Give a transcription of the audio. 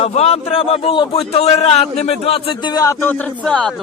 Вам треба було бути толерантними 29-го, 30-го.